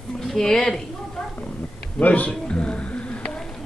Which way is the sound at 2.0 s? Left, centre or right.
Left.